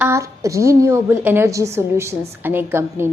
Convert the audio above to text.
Renewable energy solutions అనే కంపెనీని.